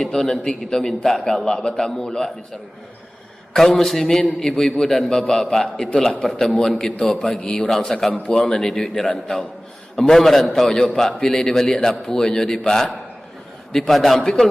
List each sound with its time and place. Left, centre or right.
0.0 s a man's voice: centre
3.5 s a man's voice: centre; by 8.5 s left
8.8 s a man's voice: centre
10.8 s a man's voice: centre